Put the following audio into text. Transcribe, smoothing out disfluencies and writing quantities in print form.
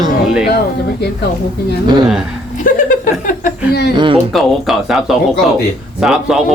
เลข เก้าจะไปเขียน96เป็นหยัง 69 69 32 69 32